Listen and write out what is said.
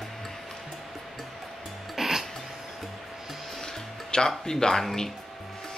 Ciappi Vanni.